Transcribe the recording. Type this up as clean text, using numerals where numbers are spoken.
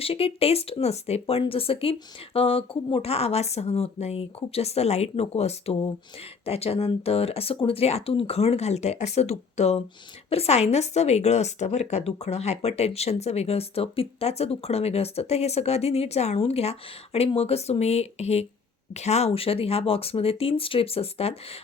अशी काही टेस्ट नसते, पण जसं की खूप मोठा आवाज सहन होत नाही, खूप जास्त लाईट नको असतो, त्याच्यानंतर असं कोणीतरी आतून घण घालतंय असं दुखतं. तर सायनसचं वेगळं असतं बरं का दुखणं, हायपरटेन्शनचं वेगळं असतं, पित्ताचं दुखणं वेगळं असतं. तर हे सगळं आधी नीट जाणून घ्या आणि मगच तुम्ही हे घ्या औषध. ह्या बॉक्समध्ये 3 स्ट्रिप्स असतात.